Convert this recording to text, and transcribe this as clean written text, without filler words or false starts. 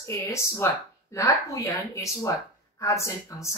Is what? Lahat po yan is what? Absent ang